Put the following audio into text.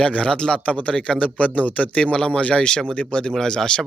या घरातलं आत्तापत्र एखादं पद नव्हतं, ते मला माझ्या आयुष्यामध्ये पद मिळायचं अशा.